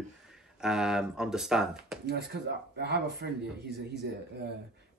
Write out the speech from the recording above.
understand. No, it's because I have a friend. Yeah, he's a.